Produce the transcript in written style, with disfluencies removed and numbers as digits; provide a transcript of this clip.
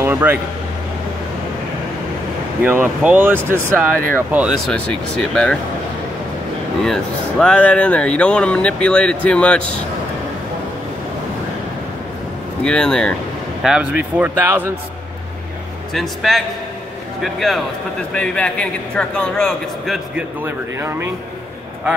Want to break it. You're gonna want to pull this to the side here. I'll pull it this way so you can see it better. Yeah, slide that in there. You don't want to manipulate it too much. Get in there. Happens to be 4 thousandths. It's in spec. It's good to go. Let's put this baby back in and get the truck on the road, get some goods get delivered, you know what I mean?